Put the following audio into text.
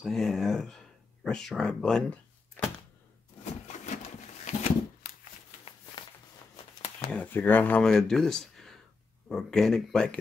I have restaurant blend. I gotta figure out how I'm gonna do this. Organic black.